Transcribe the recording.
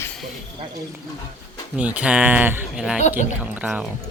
นี่ค่ะ เวลากินของเรา